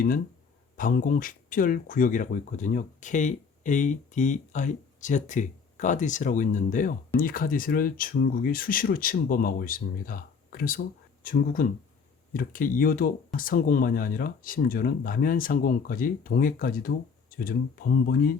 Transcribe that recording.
있는 방공식별구역이라고 있거든요. KADIZ, 카디스라고 있는데요. 이 카디스를 중국이 수시로 침범하고 있습니다. 그래서 중국은 이렇게 이어도 상공만이 아니라 심지어는 남해안 상공까지 동해까지도 요즘 번번이